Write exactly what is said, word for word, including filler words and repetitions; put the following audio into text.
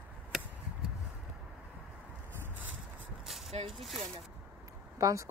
Ja już rzuciłem jak. Bansko.